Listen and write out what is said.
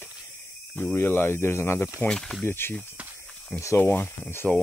You realize there's another point to be achieved, and so on and so